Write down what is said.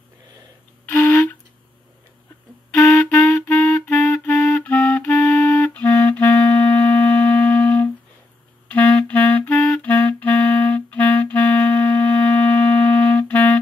(no speech)